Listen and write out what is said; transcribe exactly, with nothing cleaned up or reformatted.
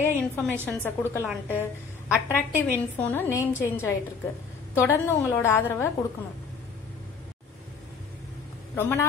இன்ஃபர்மேஷன்ஸை கொடுக்கலான்ட்டு attractive இன்ஃபோன்னு name change ஆகிட்டு இருக்கு. தொடர்ந்து உங்களோட ஆதரவை கொடுக்கணும். ரொம்ப நாள்.